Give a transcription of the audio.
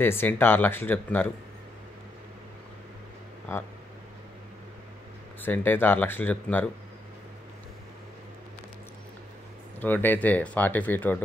Cent 6 లక్షలు చెప్తున్నారు. Cent అయితే 6 లక్షలు చెప్తున్నారు. రోడ్డు అయితే 40 ఫీట్ రోడ్డు.